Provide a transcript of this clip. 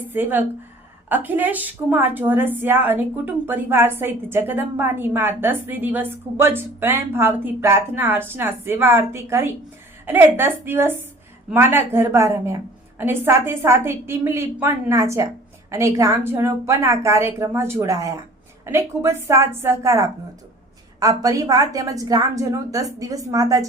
સેવક અખિલેશ કુમાર ચોરસિયા અને કુટુંબ પરિવાર સહિત જગદંબાની માં 10 દિવસ ખૂબ જ પ્રેમ ભાવથી પ્રાર્થના, અર્ચના, સેવા, આરતી કરી અને 10 દિવસ માના ગરબા રમ્યા અને સાથે સાથે ટીમલી પણ નાચ્યા અને ગ્રામજનો પણ આ કાર્યક્રમમાં જોડાયા અને ખૂબ જ સાથ સહકાર આપ્યો હતો. આ પરિવાર તેમજ ગ્રામજનો 10 દિવસ માતાજી.